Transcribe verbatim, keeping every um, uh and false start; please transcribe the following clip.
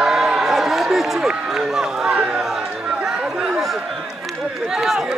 Hadi obići!